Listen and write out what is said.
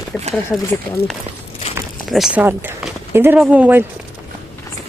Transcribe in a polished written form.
तर प्रसाद घेतो आम्ही, प्रसाद. इधर बाबू मोबाईल.